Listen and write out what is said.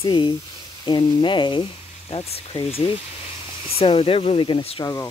in May. That's crazy. So they're really going to struggle.